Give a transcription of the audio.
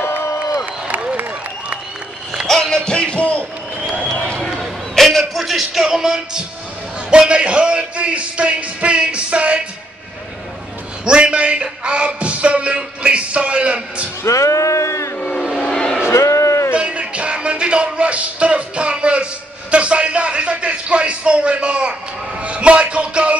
And the people in the British government, when they heard these things being said, remained absolutely silent. Shame! Shame! David Cameron did not rush to the cameras to say that is a disgraceful remark. Michael Gove